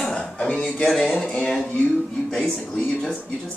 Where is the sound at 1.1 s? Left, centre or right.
Left.